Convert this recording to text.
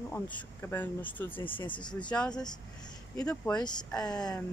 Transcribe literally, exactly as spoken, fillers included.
Onde acabei os meus estudos em Ciências Religiosas, e depois um,